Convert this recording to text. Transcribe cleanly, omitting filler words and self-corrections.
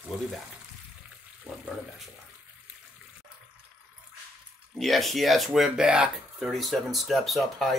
We'll be back. One Burner Bachelor. Yes, yes, we're back. 37 steps up high.